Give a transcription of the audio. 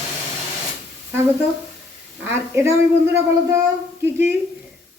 স্বাগত। আর এটা আমি বন্ধুরা বলো তো কী কী?